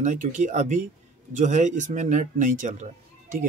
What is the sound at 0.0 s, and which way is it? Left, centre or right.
Speech, right.